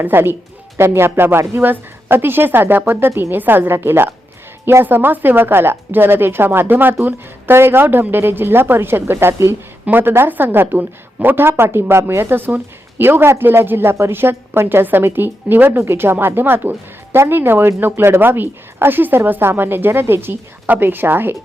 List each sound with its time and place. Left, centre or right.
0.0 s a woman's voice: right